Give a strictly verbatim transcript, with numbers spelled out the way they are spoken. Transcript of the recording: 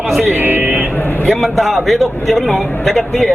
ಎಂಬಂತಹ ವೇದೋಕ್ತಿಯನ್ನು ಜಗತ್ತಿಗೆ.